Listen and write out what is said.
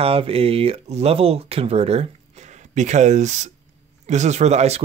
Have a level converter because this is for the I2C.